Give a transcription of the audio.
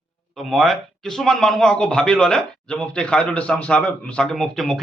তো মই কিছুমান মানুহে আকৌ ভাবি ল'লে যে মুফতি খাইৰুল ইছলাম চাহাবে চাগে মুফতি।